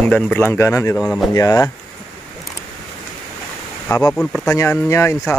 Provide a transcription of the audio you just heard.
Dan berlangganan ya teman-teman ya. Apapun pertanyaannya insya